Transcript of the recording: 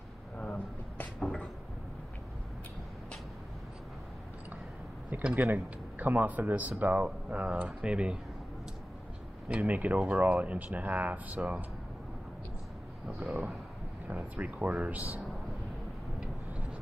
I think I'm gonna come off of this about maybe make it overall an inch and a half, so I'll go kind of 3/4.